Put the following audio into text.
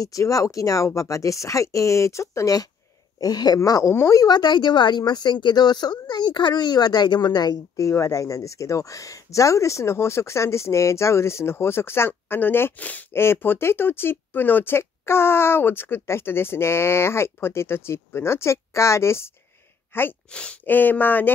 にちは、沖縄おばばです。はい、ちょっとね、まあ、重い話題ではありませんけど、そんなに軽い話題でもないっていう話題なんですけど、ザウルスの法則さんですね。ザウルスの法則さん。あのね、ポテトチップのチェッカーを作った人ですね。はい、ポテトチップのチェッカーです。はい。まあね、